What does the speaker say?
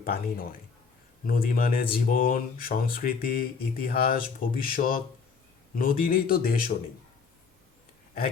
পানি নয়। নদী মানে জীবন, সংস্কৃতি, ইতিহাস, ভবিষ্যৎ। নদী নেই তো দেশও নেই।